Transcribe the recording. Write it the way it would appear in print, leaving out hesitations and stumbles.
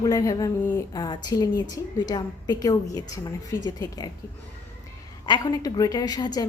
এভাবে আমি ছিলে নিয়েছি, দুইটা আম পেকেও গিয়েছে, মানে ফ্রিজে থেকে আর কি। এখন একটা গ্রেটারের সাহায্যে।